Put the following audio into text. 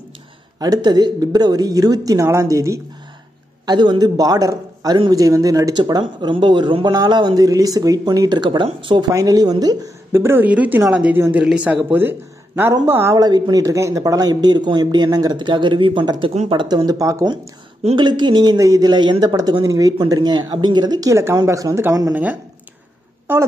அடுத்தது பிப்ரவரி 24ஆம் தேதி அது வந்து பார்டர், அருண் விஜய் வந்து நடித்த படம். ரொம்ப நாளாக வந்து ரிலீஸுக்கு வெயிட் பண்ணிகிட்டு இருக்க படம். ஸோ ஃபைனலி வந்து பிப்ரவரி 24ஆம் தேதி வந்து ரிலீஸ் ஆக போகுது. நான் ரொம்ப ஆவலாக வெயிட் பண்ணிட்டு இருக்கேன் இந்த படம்லாம் எப்படி இருக்கும் எப்படி என்னங்கிறதுக்காக ரிவ்யூ பண்ணுறதுக்கும் படத்தை வந்து பார்க்கவும். உங்களுக்கு நீங்கள் இந்த இதில் எந்த படத்துக்கு வந்து நீங்கள் வெயிட் பண்ணுறீங்க அப்படிங்கிறது கீழே கமெண்ட் பாக்ஸில் வந்து கமெண்ட் பண்ணுங்கள். அவ்வளோ.